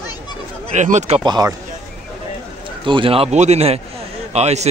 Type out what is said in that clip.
रहमत का पहाड़। तो जनाब वो दिन है आज से।